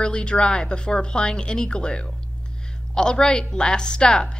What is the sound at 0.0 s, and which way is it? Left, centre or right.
A woman's voice, centre.